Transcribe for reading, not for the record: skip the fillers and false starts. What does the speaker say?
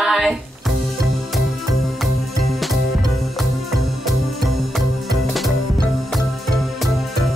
Bye.